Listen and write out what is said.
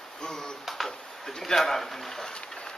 ブーっと。で、自分でなる。